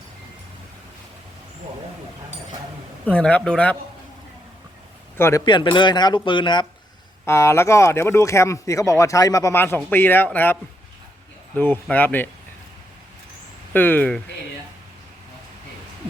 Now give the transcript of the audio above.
นี่นะครับดูนะครับ ก็เดี๋ยวเปลี่ยนไปเลยนะครับ ลูกปืนนะครับ แล้วก็เดี๋ยวมาดูแคมที่เขาบอกว่าใช้มาประมาณ 2 ปีแล้วนะครับ ดูนะครับนี่ เออ เท่ดีนะ